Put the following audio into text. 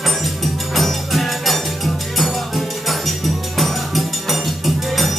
(no speech)